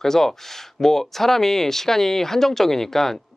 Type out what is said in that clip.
그래서 뭐 사람이 시간이 한정적이니까.